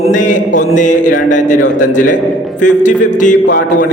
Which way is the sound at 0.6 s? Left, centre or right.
Left.